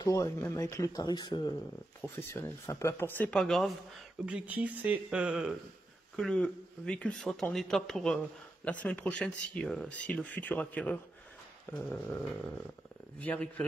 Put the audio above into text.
Même avec le tarif professionnel. Enfin, peu importe, c'est pas grave. L'objectif, c'est que le véhicule soit en état pour la semaine prochaine si le futur acquéreur vient récupérer.